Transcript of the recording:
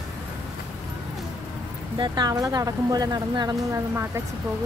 ഇതാ തവള നടക്കും പോലെ നടന്ന് നടന്ന് നടന്ന് മാക്കച്ചി പോകും.